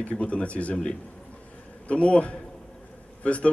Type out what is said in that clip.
Бути на цій землі. Тому фестиваль.